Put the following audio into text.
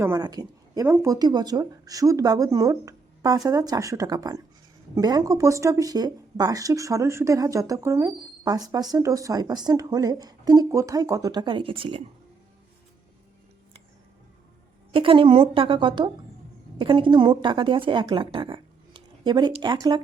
জমা রাখেন এবং প্রতি বছর সুদ বাবদ মোট ৫,৪০০ টাকা পান। ব্যাংক ও পোস্ট অফিসে বার্ষিক সরল সুদের হার যথাক্রমে 5% ও 6% হলে তিনি কোথায় কত টাকা রেখেছিলেন? এখানে মোট টাকা কত? এখানে কিন্তু মোট টাকা দেওয়া আছে 1 লাখ টাকা। এবারে 1 লাখ।